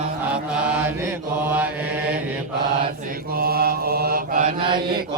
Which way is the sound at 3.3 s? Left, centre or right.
Right.